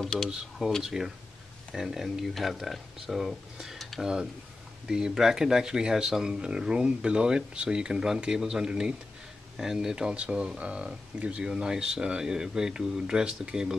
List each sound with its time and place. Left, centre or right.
0.0 s a sound: centre
0.8 s speech: centre
4.8 s speech: centre